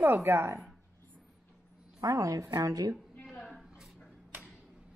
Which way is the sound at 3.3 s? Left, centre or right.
Centre.